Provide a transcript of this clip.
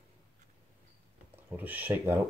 We'll just shake that up.